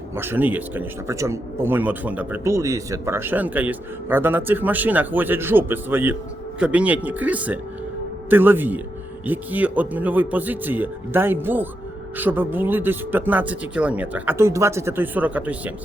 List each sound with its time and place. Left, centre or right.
0.2 s a man's voice: centre